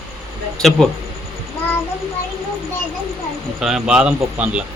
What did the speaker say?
చెప్పు. బాదం పండు, బెదం పండు. ఇంకా బాదం పప్పు అనలే.